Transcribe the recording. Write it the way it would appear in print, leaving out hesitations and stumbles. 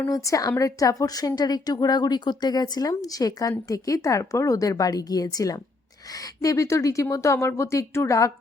হচ্ছে আমরা ট্রাফোর্ড সেন্টারে একটু ঘোরাঘুরি করতে গেছিলাম, সেখান থেকেই তারপর ওদের বাড়ি গিয়েছিলাম। দেবী তো রীতিমতো আমার প্রতি একটু রাগ।